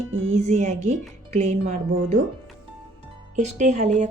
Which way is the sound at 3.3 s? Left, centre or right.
Right.